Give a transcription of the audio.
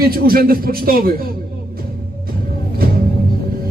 Urzędów pocztowych.